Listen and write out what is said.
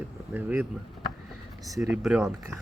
Не видно. Серебрянка.